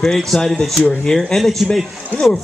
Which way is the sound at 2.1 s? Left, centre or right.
Left.